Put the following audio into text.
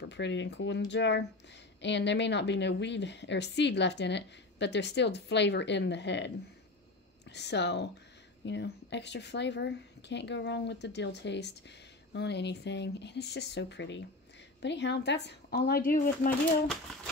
Pretty and cool in the jar. And there may not be no weed or seed left in it, but there's still flavor in the head. So, you know, extra flavor. Can't go wrong with the dill taste on anything. And it's just so pretty. But anyhow, that's all I do with my dill.